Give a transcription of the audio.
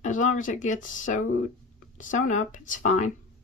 As long as it gets sewn up, it's fine.